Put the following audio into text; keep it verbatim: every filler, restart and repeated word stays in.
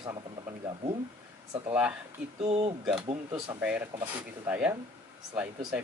Sama teman-teman gabung. Setelah itu gabung tuh sampai akhirnya Kompas T V itu tayang. Setelah itu saya